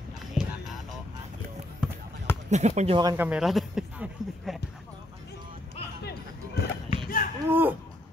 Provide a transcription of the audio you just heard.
Menjauhkan kamera tuh.